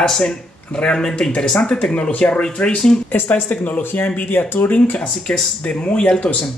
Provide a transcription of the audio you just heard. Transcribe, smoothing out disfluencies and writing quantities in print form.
Hacen realmente interesante. Tecnología Ray Tracing. Esta es tecnología NVIDIA Turing, así que es de muy alto desempeño.